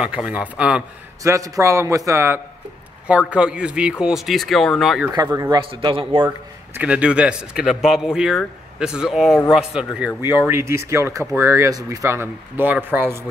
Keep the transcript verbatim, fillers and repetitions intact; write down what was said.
Coming off. Um, so that's the problem with uh, hard coat used vehicles. Descale or not, you're covering rust. It doesn't work. It's gonna do this. It's gonna bubble here. This is all rust under here. We already descaled a couple areas and we found a lot of problems with.